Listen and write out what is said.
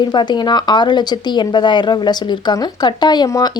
பார்த்தீங்கன்னா 6,80,000 ரூபா விலை சொல்லியிருக்காங்க. கட்டாயமாக.